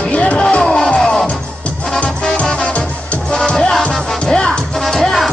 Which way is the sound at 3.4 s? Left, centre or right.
Centre.